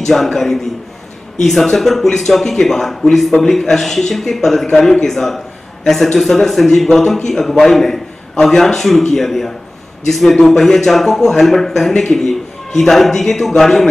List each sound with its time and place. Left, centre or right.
0.0 s a man's voice: centre
11.9 s a man's voice: centre
12.7 s a man's voice: centre